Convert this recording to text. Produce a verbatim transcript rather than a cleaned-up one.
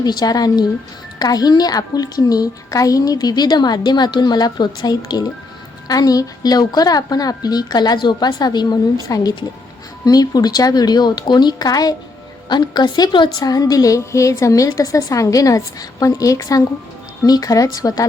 विचारांनी, काहींनी आपुलकींनी, काहींनी विविध माध्यमातून मला प्रोत्साहित केले आणि लवकर आपण आपली कला जोपासावी म्हणून सांगितले. मी पुढच्या व्हिडिओत कोणी काय आणि कसे प्रोत्साहन दिले हे जमेल तसं सांगेनच, पण एक सांगू, मी खरंच स्वतः.